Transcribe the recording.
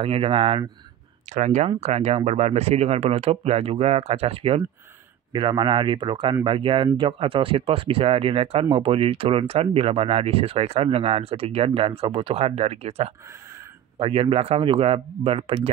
Dengan keranjang berbahan besi dengan penutup dan juga kaca spion. Bila mana diperlukan, bagian jok atau seat post bisa dinaikkan maupun diturunkan bila mana disesuaikan dengan ketinggian dan kebutuhan dari kita. Bagian belakang juga berpenjala.